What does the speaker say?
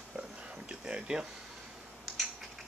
But we get the idea.